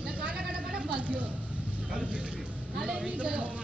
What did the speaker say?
કાલે કાલે કાલે ભાગ્યો, કાલે નહીં ગયો.